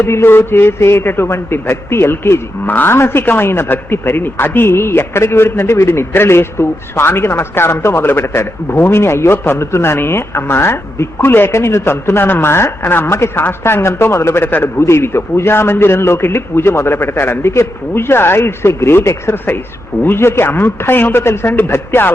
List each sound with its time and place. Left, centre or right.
0.0 s a man's voice: left